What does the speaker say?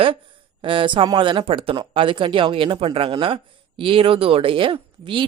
சமாதானப்படுத்தணும். அதுக்காண்டி அவங்க என்ன பண்ணுறாங்கன்னா, ஏரோதோடைய